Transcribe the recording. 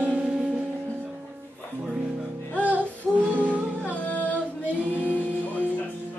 A fool of me.